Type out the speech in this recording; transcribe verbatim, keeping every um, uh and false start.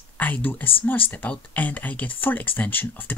I do a small step out and I get full extension of the